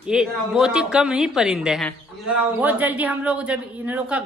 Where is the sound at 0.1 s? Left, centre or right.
Centre.